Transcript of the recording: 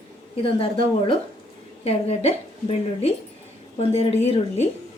ಇದೊಂದು ಅರ್ಧ ಹೋಳು, 2 ಗಡ್ಡೆ ಬೆಳ್ಳುಳ್ಳಿ, ಒಂದೆರಡು ಈರುಳ್ಳಿ.